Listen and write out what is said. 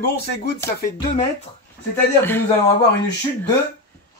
Bon, c'est good, ça fait 2 mètres. C'est-à-dire que nous allons avoir une chute de...